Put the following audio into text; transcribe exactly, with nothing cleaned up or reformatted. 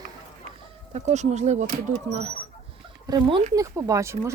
Також, можливо, підуть на ремонтних, побачимо.